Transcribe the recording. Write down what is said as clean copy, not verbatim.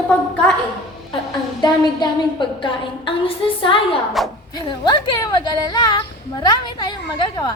Pagkain. At ang dami-daming pagkain ang nasasayang. Pero huwag kayong mag-alala, marami tayong magagawa.